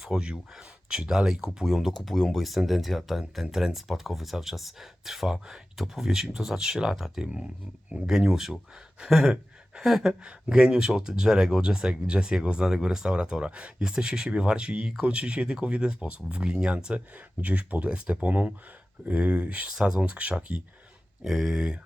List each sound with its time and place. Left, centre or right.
0.0 s speech: centre
7.3 s speech: right
9.0 s a sound: centre
10.1 s speech: centre
17.4 s speech: right
19.6 s speech: centre
21.2 s speech: centre